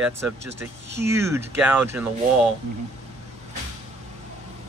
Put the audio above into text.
Of just a huge gouge in the wall.